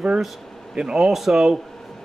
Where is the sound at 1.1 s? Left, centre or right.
Centre.